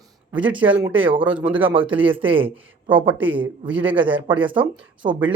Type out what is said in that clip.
Visit చేయాలనుకుంటే ఒకరోజు ముందుగా మాకు తెలియజేస్తే ప్రాపర్టీ విజిటింగ్ అయితే ఏర్పాటు చేస్తాం. So building.